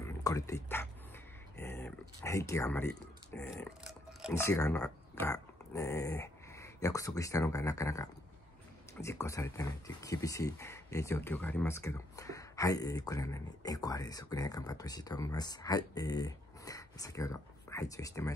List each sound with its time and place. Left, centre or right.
0.0 s speech: centre